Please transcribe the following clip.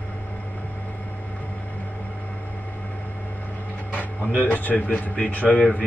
I knew it was too good to be true, everything.